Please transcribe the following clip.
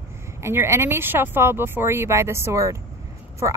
And your enemies shall fall before you by the sword. For